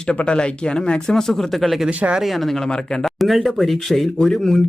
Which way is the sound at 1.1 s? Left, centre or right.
Centre.